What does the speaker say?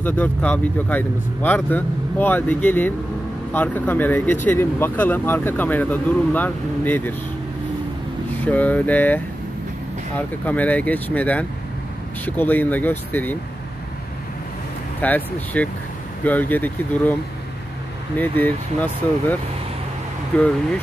4K video kaydımız vardı. O halde gelin arka kameraya geçelim. Bakalım arka kamerada durumlar nedir? Şöyle arka kameraya geçmeden ışık olayını da göstereyim. Ters ışık, gölgedeki durum nedir, nasıldır görmüş.